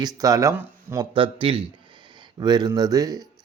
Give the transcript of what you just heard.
ഈ സ്ഥലം മൊത്തത്തിൽ വരുന്നത്.